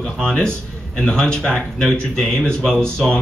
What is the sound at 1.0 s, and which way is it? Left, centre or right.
A man's voice, centre.